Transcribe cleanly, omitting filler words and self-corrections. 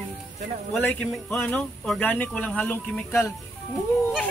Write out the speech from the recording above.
Walay oh, ano, organic, walang halong chemical.